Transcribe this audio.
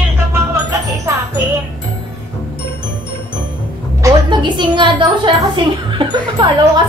Tumawag kasi sa akin. Oh, nagising nga daw siya kasi akala ko kasi.